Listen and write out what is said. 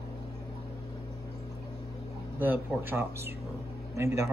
The pork chops, or maybe the